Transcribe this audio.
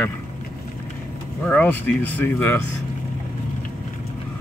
Where else do you see this?